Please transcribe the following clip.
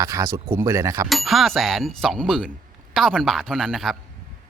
ราคาสุดคุ้มไปเลยนะครับ 529,000 บาทเท่านั้นนะครับ